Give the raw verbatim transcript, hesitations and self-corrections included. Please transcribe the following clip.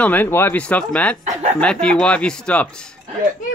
Gentlemen, why have you stopped, Matt? Matthew, why have you stopped? Yeah.